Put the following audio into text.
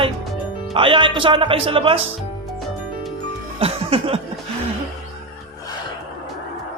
Ayain ko sana kayo sa labas.